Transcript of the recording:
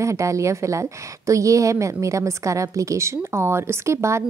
हटा लिया फ़िलहाल। तो ये है मेरा मस्कारा एप्लीकेशन। और उसके बाद।